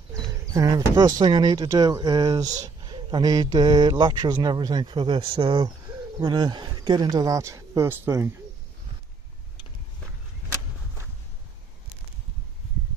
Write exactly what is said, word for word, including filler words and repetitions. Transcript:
And the first thing I need to do is I need the latches and everything for this, so I'm gonna get into that first thing.